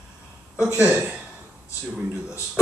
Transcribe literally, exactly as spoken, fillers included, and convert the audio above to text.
Okay, let's see if we can do this.